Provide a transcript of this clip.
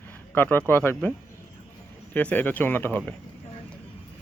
Cutwork করা থাকবে, ঠিক আছে। এটা হচ্ছে ওড়নাটা হবে।